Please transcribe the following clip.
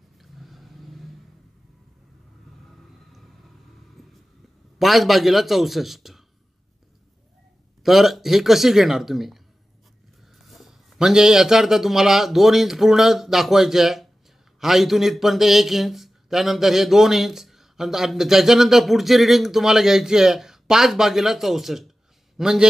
5 भागीला 64. तर हे कशी घेणार तुम्ही? म्हणजे याचा अर्थ तुम्हाला 2 इंच पूर्ण दाखवायचे आहे. हा इथून इथपर्यंत 1 इंच, त्यानंतर हे 2 इंच आणि त्याच्यानंतर पुढची रिडिंग तुम्हाला घ्यायची आहे 5 भागीला 64. म्हणजे.